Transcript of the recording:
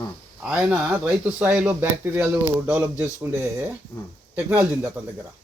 ఆయన రైతు స్థాయిలో బ్యాక్టీరియాలు డెవలప్ చేసుకునే టెక్నాలజీ ఉంది అతని దగ్గర.